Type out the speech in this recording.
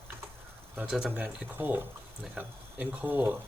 เราจะทำการ echo นะครับ echo.